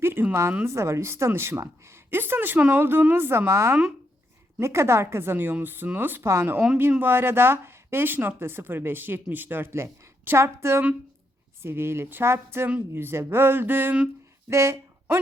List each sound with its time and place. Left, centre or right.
0.0 s a woman's voice: right
14.5 s speech: right